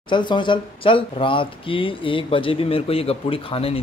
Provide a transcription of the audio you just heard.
चल सोने चल चल। रात की 1 बजे भी मेरे को ये गप्पूड़ी खाने नहीं।